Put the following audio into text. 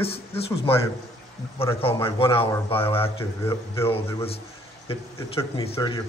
This was my, what I call my 1 hour bioactive build. It took me 30 or